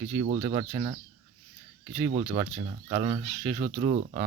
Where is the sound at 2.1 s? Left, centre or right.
Right.